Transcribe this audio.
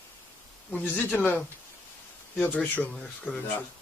Унизительно и отвращенно, скажем честно.